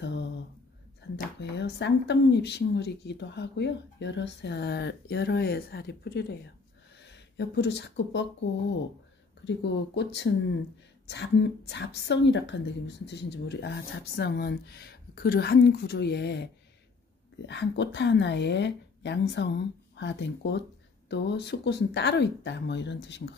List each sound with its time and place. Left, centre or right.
1.1 s speech: left
17.5 s speech: left